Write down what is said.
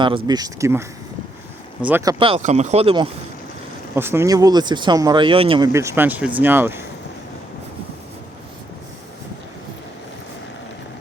Зараз більш такими закапелками ходимо. Основні вулиці в цьому районі ми більш-менш відзняли.